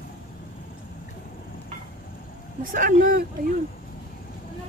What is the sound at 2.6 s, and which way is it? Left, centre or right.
Speech, right.